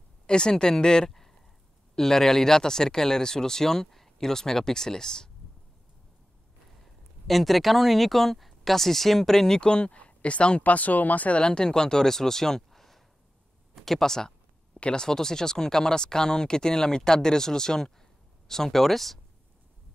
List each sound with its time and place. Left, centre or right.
0.3 s speech: left
6.8 s speech: centre
9.6 s speech: left
10.6 s speech: left
11.3 s speech: left
14.8 s speech: left
15.0 s speech: centre